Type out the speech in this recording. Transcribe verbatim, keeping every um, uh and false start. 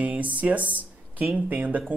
Que entenda.